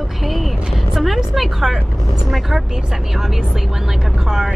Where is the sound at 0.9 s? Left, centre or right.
Centre.